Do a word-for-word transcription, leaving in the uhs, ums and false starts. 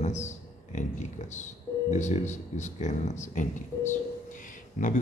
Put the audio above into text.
Anticus. This is scalenus anticus. Now.